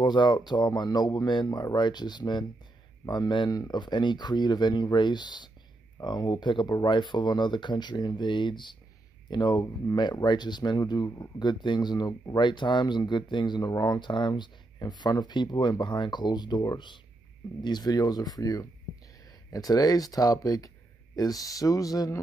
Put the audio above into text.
Goes out to all my noblemen, my righteous men, my men of any creed, of any race, who will pick up a rifle if another country invades. You know, righteous men who do good things in the right times and good things in the wrong times, in front of people and behind closed doors. These videos are for you. And today's topic is Susan.